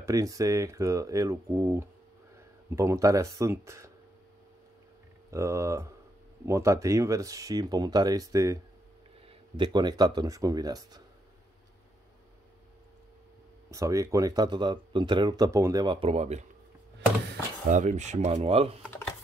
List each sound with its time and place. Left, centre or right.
0.0 s speech: centre
5.3 s speech: centre
9.6 s speech: centre
13.7 s speech: centre